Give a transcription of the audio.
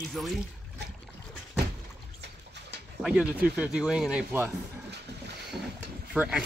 Easily. I give the 250 wing an A+ for